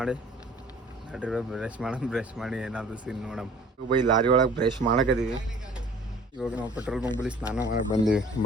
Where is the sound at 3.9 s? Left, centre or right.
Centre.